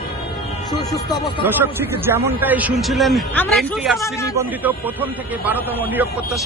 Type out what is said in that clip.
সুস্থ অবস্থা। দর্শক, ঠিক যেমনটাই শুনছিলেন, এনটিআরসি নিবন্ধিত প্রথম থেকে 12তম নিয়োগ প্রত্যাশী।